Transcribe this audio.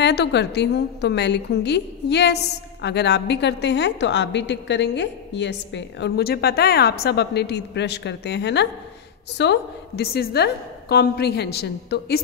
मैं तो करती हूँ, तो मैं लिखूंगी यस। अगर आप भी करते हैं तो आप भी टिक करेंगे यस पे। और मुझे पता है आप सब अपने टीथ ब्रश करते हैं, है ना। So this is the comprehension. तो इस